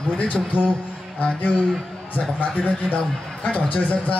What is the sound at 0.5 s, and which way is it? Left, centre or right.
Speech, left.